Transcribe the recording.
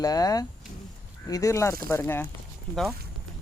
இதெல்லாம் இருக்குது பாருங்க. இதோ.